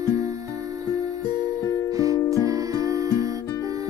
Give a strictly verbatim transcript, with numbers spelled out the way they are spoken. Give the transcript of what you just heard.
(no speech)